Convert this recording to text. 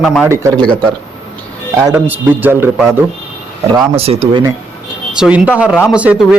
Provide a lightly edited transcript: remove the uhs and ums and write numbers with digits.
ಮಾಡಿ ಕರಿಲಿಕತ್ತಾರ. Adams bridge ಅಲ್ರಿಪ್ಪ, ಅದು Rama ಸೇತುವೆನೇ. So ಇಂತಹ ರಾಮ ಸೇತುವೆ.